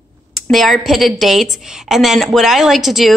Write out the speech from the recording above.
They are pitted dates. And then what I like to do